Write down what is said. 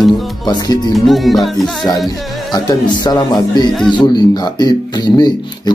Parce que elonga ezali, ata misala mabe ezolinga eprime.